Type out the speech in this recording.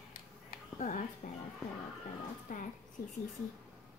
Oh, that's bad, that's bad, that's bad, that's bad. See, see, see.